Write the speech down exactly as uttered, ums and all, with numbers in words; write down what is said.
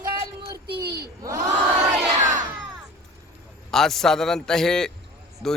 मूर्ती. आज साधारणतः हे.